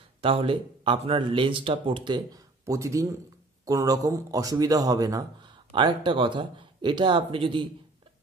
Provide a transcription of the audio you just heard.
তাহলে আপনার লেন্সটা পরতে প্রতিদিন কোনো রকম অসুবিধা হবে না। আর একটা কথা, এটা আপনি যদি